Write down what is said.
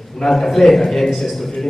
Un'altra atleta che è di Sesto Fiorentino.